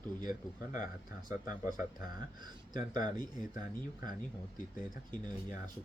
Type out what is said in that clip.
Ye puggalā aṭṭha sataṃ pasatthā, cattāri etāni yugāni honti, te dakkhiṇeyyā